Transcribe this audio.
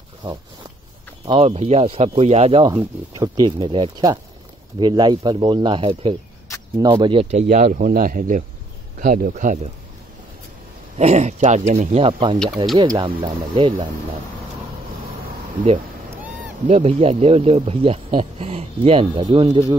खाओ। और भैया सब कोई आ जाओ, हम छुट्टी मिले। अच्छा, फिर लाइव पर बोलना है, फिर 9 बजे तैयार होना है। ले खा लो, खा लो। चार जने हियाँ, पाँच जने, ले राम राम, ले राम राम। ले, ले भैया, ले, ले भैया। ये अंदर अंदर।